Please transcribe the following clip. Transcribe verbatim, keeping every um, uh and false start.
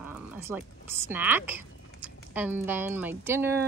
Um, as like snack. And then my dinner.